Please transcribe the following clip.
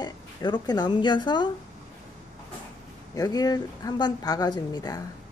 이렇게 넘겨서 여기를 한번 박아줍니다.